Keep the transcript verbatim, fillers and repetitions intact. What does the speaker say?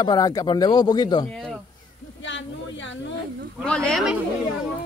Para acá, para donde vos un poquito. Ya no, ya no. Voleme.